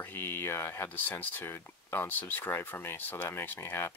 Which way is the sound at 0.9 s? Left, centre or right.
Left.